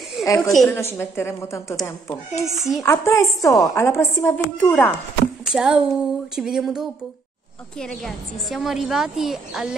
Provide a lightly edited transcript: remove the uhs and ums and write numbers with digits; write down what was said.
Ecco, il treno ci metteremmo tanto tempo. Eh sì. A presto, alla prossima avventura! Ciao, ci vediamo dopo. Ok ragazzi, siamo arrivati.